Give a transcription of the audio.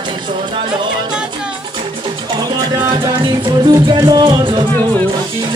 Ìṣọ̀lá lọ́dọ̀. Ọmọ dáadáa ní Folúkẹ́ lọ́dọ̀ mi ò kí.